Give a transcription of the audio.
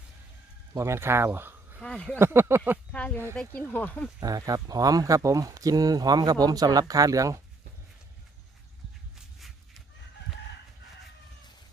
บ่แม่นคาบ่ ข่าเหลือง ข่าเหลืองแต่กลิ่นหอม ครับหอมครับผมกินหอมครับผมสำหรับข่าเหลือง